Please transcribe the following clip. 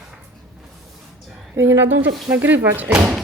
Ja nie nadążę nagrywać. Ej.